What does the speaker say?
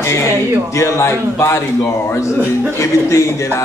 And they're like bodyguards and everything that I